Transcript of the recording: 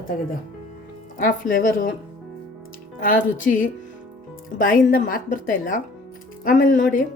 ಆ ಫ್ಲೇವರು, ಆ ರುಚಿ ಬಾಯಿಂದ ಮಾತು ಬರ್ತಾಯಿಲ್ಲ. ಆಮೇಲೆ ನೋಡಿ.